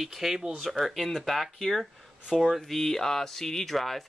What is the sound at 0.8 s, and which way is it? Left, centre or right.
Speech, centre.